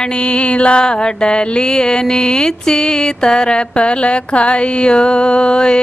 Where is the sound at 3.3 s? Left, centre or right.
Centre.